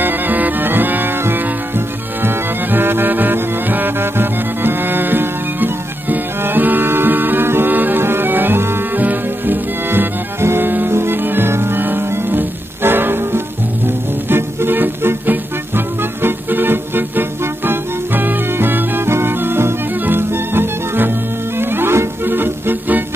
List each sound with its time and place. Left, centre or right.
0.0 s music: right